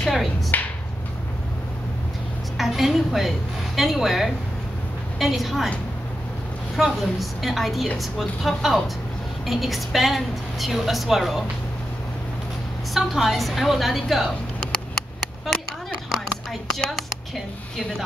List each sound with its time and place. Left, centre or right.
0.0 s speech: centre
0.5 s a sound: left
2.5 s a woman's voice: centre
6.8 s a woman's voice: centre
12.9 s a woman's voice: centre
16.7 s speech: centre